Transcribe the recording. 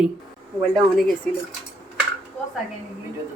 মোবাইলটা অনেক গেছিল।